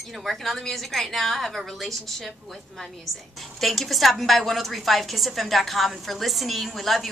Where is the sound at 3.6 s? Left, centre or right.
Centre.